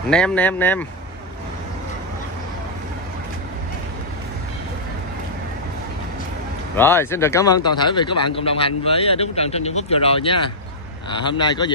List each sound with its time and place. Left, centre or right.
0.1 s speech: centre
6.8 s a man's voice: centre